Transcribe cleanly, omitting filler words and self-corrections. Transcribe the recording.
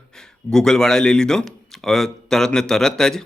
ગૂગલવાળાએ લઈ લીધો. તરત ને તરત જ.